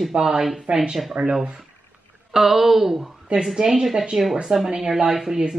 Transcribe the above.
To buy friendship or love. Oh. There's a danger that you or someone in your life will use